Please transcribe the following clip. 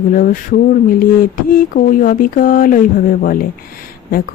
এগুলো সুর মিলিয়ে ঠিক ওই অবিকল ওইভাবে বলে। দেখো।